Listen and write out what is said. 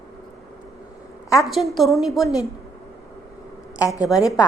একজন তরুণী বললেন, একেবারে।